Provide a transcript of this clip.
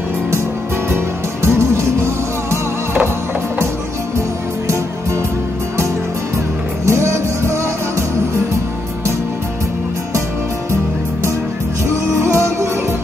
부르지마 부르지마 옛사랑을 추억을.